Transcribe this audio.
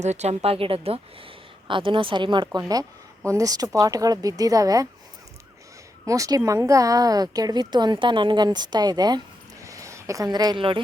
ಚಂಪಾ ಗಿಡದ್ದು, ಅದನ್ನು ಸರಿ ಮಾಡಿಕೊಂಡೆ. ಒಂದಿಷ್ಟು ಪಾಟ್ಗಳು ಬಿದ್ದಿದ್ದಾವೆ. ಮೋಸ್ಟ್ಲಿ ಮಂಗ ಕೆಡವಿತ್ತು ಅಂತ ನನಗನ್ನಿಸ್ತಾ ಇದೆ. ಯಾಕಂದರೆ ಇಲ್ಲಿ ನೋಡಿ.